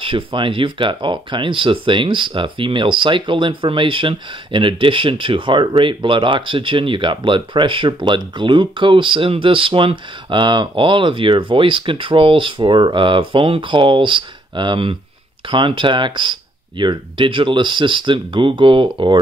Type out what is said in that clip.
You find you've got all kinds of things, female cycle information, in addition to heart rate, blood oxygen, you got blood pressure, blood glucose in this one, all of your voice controls for phone calls, contacts, your digital assistant, Google or